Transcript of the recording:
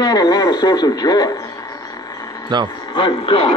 Not a lot of source of joy. No. My God.